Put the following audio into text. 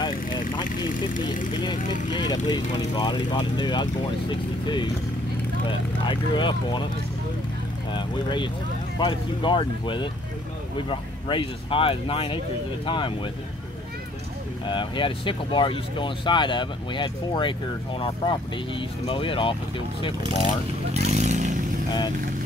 1950, beginning of 58, I believe, is when he bought it. He bought it new. I was born in 62, but I grew up on it. We raised quite a few gardens with it. We raised as high as 9 acres at a time with it. He had a sickle bar that used to go on the side of it, and we had 4 acres on our property. He used to mow it off with the old sickle bar. And